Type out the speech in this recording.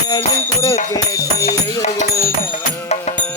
குரல் கேட்டு எழுகின்றவன்.